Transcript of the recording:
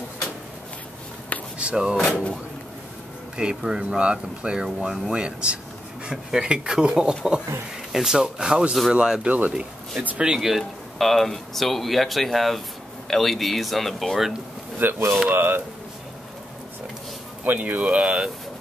So paper and rock and player one wins. Very cool. And so how is the reliability? It's pretty good. So we actually have LEDs on the board that will, when you